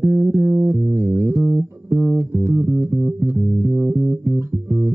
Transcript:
(no speech)